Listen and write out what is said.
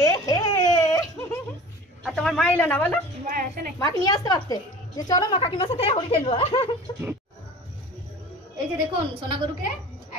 হে, আর তোমার মা এলো না বলো? মাকে নিয়ে আসতে পারতে যে চলো মা কাকিমার সাথে হোলি খেলবো। এই যে দেখুন সোনা গরুকে।